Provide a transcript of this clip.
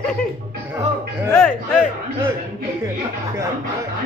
Hey, hey.